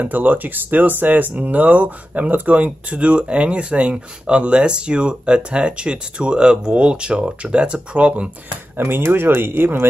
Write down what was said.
And the logic still says, no, I'm not going to do anything unless you attach it to a wall charger. That's a problem. I mean, usually, even when